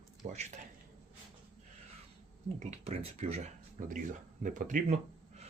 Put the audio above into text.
Бачите? Ну, тут, в принципі, вже надріза не потрібно.